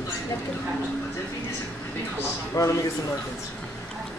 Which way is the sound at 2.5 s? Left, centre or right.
Left.